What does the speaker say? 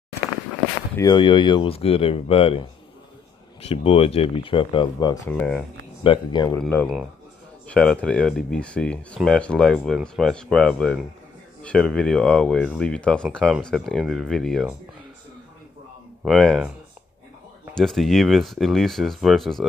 Yo, yo, yo, what's good, everybody? It's your boy, JB Trap House Boxing, man. Back again with another one. Shout out to the LDBC. Smash the like button, smash the subscribe button. Share the video always. Leave your thoughts and comments at the end of the video. Man, this the Yves Iglesias versus